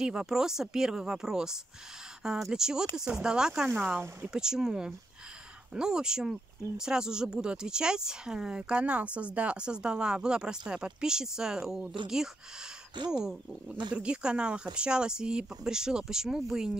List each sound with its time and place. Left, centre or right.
0.0 s speech: centre
2.5 s speech: centre
3.7 s speech: right
4.3 s speech: centre
13.1 s speech: centre